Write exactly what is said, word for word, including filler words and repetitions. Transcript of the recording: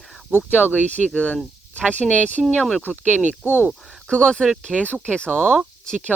목적의식은 자신의 신념을 굳게 믿고 그것을 계속해서 지켜.